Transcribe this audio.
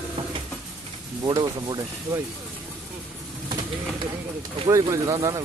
বোর্ডে বসো, বোর্ডে। খুলেছি, খুলেছি, দাঁড়ান দাঁড়ান।